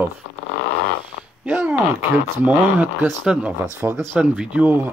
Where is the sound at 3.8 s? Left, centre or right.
Right.